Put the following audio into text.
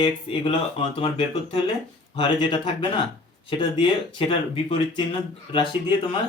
X এগুলো তোমার বের করতে হলে হরে যেটা থাকবে না সেটা দিয়ে সেটার বিপরীত চিহ্ন রাশি দিয়ে তোমার।